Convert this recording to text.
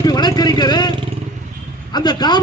வழக்கறிஞர் அந்த.